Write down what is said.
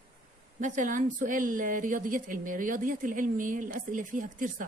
مثلا سؤال رياضيات علمي، رياضيات العلمي الأسئلة فيها كتير صعبة.